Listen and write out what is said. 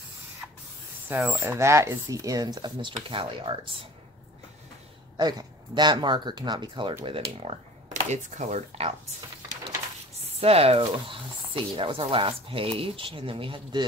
So that is the end of Mr. Caliart. Okay, that marker cannot be colored with anymore. It's colored out. So, let's see, that was our last page. And then we had